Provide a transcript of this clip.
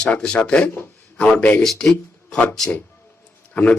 সাথে সাথে আমার ব্যাক স্টিক হচ্ছে। আমরা।